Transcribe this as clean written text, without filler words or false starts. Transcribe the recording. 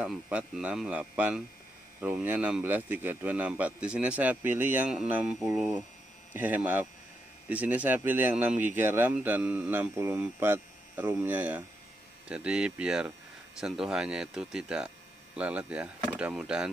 468, ROM-nya 16 32 64. Di sini saya pilih yang 60, maaf. Di sini saya pilih yang 6 GB RAM dan 64 ROM-nya ya. Jadi biar sentuhannya itu tidak lelet ya. Mudah-mudahan.